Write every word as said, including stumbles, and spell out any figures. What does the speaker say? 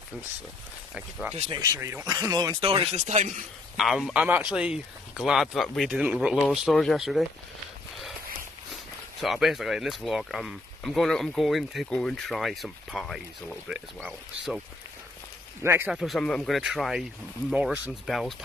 So thank you for that. Just make sure you don't run low on storage this time. I'm, I'm actually glad that we didn't run low on storage yesterday. So uh, basically, in this vlog, I'm I'm going to, I'm going to go and try some pies a little bit as well. So next episode, I'm, I'm going to try Morrison's Bell's.